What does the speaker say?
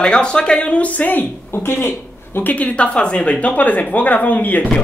Legal? Só que aí eu não sei o que que ele tá fazendo aí. Então, por exemplo, vou gravar um Mi aqui, ó.